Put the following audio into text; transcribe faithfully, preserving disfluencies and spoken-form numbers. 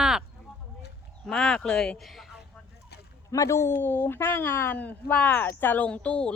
าก มากเลย มาดูหน้างานว่าจะลงตู้